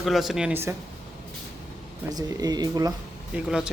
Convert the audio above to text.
এগুলো হচ্ছে নিয়ে নিছে, এই যে এইগুলো হচ্ছে।